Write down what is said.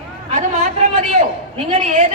അത് മാത്രം മതിയോ? നിങ്ങൾ ഏത്